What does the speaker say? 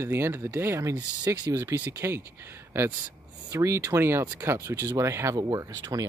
At the end of the day, I mean, 60 was a piece of cake. That's 3 20-ounce cups, which is what I have at work. It's 20